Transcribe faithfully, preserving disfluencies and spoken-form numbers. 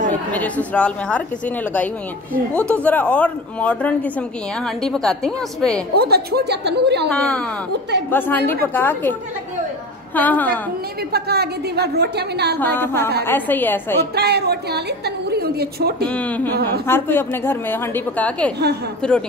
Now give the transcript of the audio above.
मेरे ससुराल में हर किसी ने लगाई हुई हैं। वो तो जरा और मॉडर्न किस्म की हैं, हांडी पकाती हैं उस पे। वो तो छोटा तनूर। हाँ, बस हांडी पका के। हाँ हाँ कुन्नी भी पका के दी, रोटियां भी नाल हाँ, हाँ, ऐसा ही ऐसा ही। त्रै रोटियां वाली तनूरी होंदी है छोटी। हर कोई अपने घर में हांडी पका के फिर रोटी।